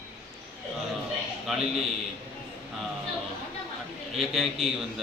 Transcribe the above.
ಗಾಳೀಲಿ ಏಕಾಏಕಿ ಒಂದು.